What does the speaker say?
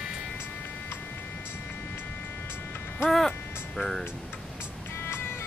Burn.